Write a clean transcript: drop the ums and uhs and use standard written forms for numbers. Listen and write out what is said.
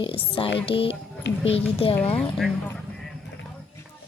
সাইডে বেরি দেওয়া।